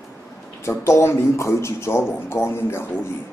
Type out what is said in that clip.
就當面拒絕咗黃光英嘅好意。